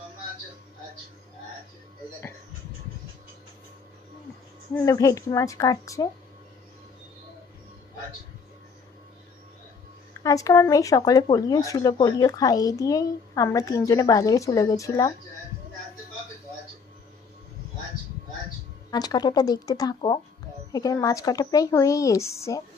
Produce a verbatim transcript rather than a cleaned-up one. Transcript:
ভেটকি মাছ কাটছে। আজকে আমার মেয়ে সকালে পোলিও ছিল, পোলিও খাইয়ে দিয়েই আমরা তিনজনে বাজারে চলে গেছিলাম। মাছ কাটাটা দেখতে থাকো, এখানে মাছ কাটা প্রায় হয়েই এসছে।